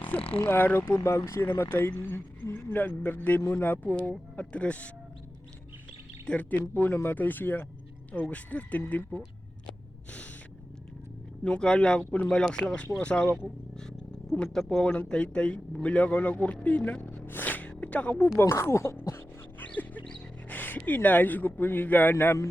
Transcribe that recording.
10 araw po bago siya namatay, nag-birthday muna po ako. At 13 po namatay siya. August 13 din po. Nung kala ko po na malakas-lakas po asawa ko, pumunta po ako ng Taytay, bumili ako ng kurtina at saka po bangko. Inayos ko po yung higaan namin.